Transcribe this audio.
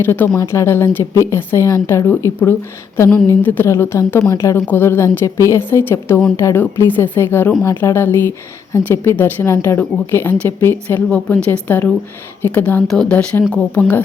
మీరతో మాట్లాడాలని చెప్పి ఎస్ఐ అంటాడు. ఇప్పుడు తను నిందితురాలు, తనతో మాట్లాడడం కుదరదు అని చెప్పి ఎస్ఐ చెప్తూ ఉంటాడు. ప్లీజ్ ఎస్ఐ గారు మాట్లాడాలి అని చెప్పి దర్శన్ అంటాడు. ఓకే అని చెప్పి సెల్ ఓపెన్ చేస్తారు. ఇక దాంతో దర్శన్ కోపంగా.